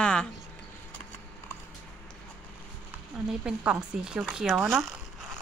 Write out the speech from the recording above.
อันนี้เป็นกล่องสีเขียวๆเนาะ